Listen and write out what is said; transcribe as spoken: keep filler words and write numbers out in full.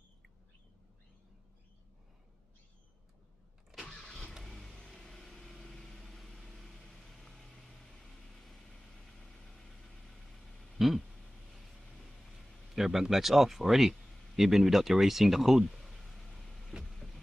Hmm. Airbag lights off already, even without erasing the code.